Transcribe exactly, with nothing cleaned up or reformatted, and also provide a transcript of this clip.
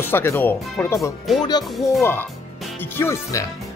したけど、これ多分攻略法は勢いっすね。